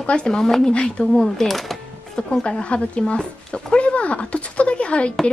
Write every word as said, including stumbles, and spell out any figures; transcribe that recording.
介してもあんま意味ないと思うので、ちょっと今回は省きます。これはあとちょっとだけ入ってる。